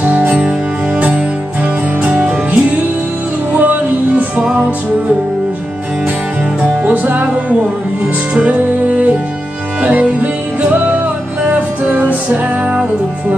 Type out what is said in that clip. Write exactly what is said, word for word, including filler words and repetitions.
Were you the one who faltered? Was I the one who strayed? Maybe God left us out of the plan.